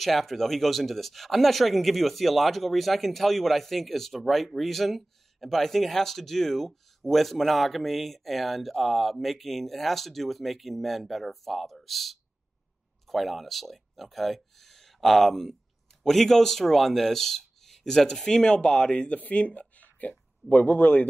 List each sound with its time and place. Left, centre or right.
0.0 s speech: centre; by 19.1 s left
19.1 s speech: left
19.8 s a sound: left
20.6 s speech: left